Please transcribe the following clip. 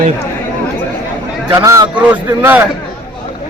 ಜನ ಆಕ್ರೋಶದಿಂದ.